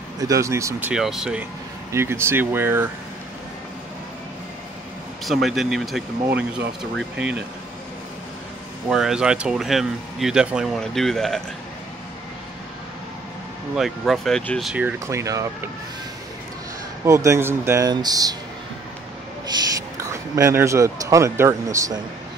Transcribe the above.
It does need some TLC. You can see where somebody didn't even take the moldings off to repaint it. Whereas I told him, you definitely want to do that. Like rough edges here to clean up and little dings and dents. Man, there's a ton of dirt in this thing.